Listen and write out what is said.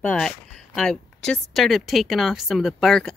But I just started taking off some of the bark